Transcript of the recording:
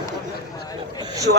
Shiva.